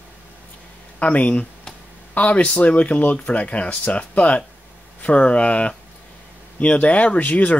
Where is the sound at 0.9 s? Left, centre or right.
Left.